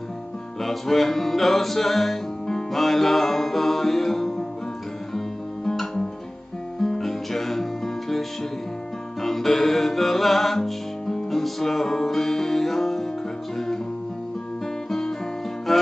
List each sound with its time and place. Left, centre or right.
0.6 s music: centre
5.7 s guitar: centre
6.8 s music: centre
14.9 s music: centre